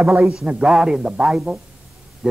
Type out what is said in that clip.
Revelation of God in the Bible.